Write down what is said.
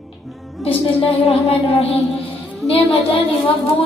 Bismillahirrahmanirrahim. Ni'matani.